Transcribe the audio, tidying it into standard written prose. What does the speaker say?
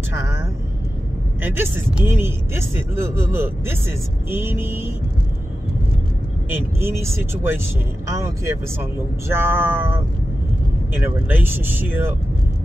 Time. And this is look, this is in any situation. I don't care if it's on your job, in a relationship.